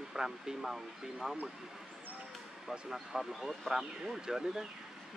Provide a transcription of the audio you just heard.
5 2ម៉ោង2ម៉ោងមើលបើស្នាថតរហូត5អូច្រើននេះណា។